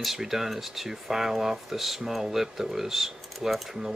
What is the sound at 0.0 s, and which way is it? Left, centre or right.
Speech, centre.